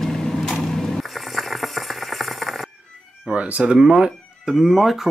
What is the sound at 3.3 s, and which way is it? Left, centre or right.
Speech, right.